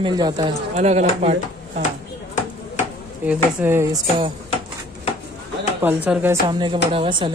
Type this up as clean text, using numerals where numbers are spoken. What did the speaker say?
मिल जाता है, अलग अलग पार्ट। हाँ, ये जैसे इसका पल्सर का सामने का पड़ा हुआ है।